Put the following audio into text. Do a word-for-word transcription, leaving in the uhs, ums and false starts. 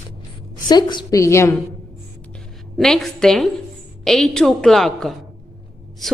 six P M. Next thing, eight o'clock. So